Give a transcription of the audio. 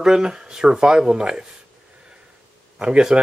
Urban Survival Knife. I'm guessing.